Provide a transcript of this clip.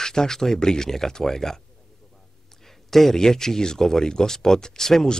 Šta što je bližnjega tvojega. Te riječi izgovori Gospod svemu.